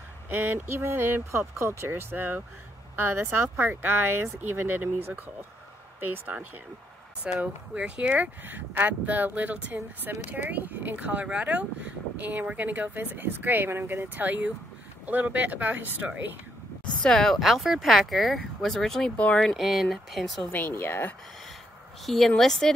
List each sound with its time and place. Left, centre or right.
0.3 s speech: right
17.0 s speech: centre
19.1 s speech: centre
19.4 s speech: centre
20.5 s speech: left
22.0 s speech: centre